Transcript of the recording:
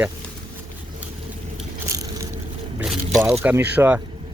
Блін, балка міша.